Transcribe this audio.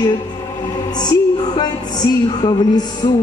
Тихо-тихо в лесу.